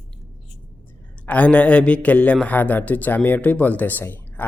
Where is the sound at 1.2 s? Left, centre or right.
Left.